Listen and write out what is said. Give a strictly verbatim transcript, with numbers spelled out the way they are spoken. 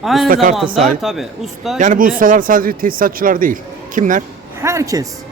Aynı Usta kartı sahip. zamanda tabii usta şimdi Yani bu ustalar sadece tesisatçılar değil. Kimler? Herkes.